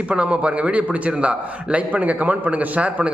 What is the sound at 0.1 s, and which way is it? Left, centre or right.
A man's voice, right.